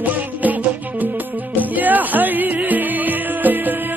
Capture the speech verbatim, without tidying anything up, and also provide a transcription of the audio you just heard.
يا حي.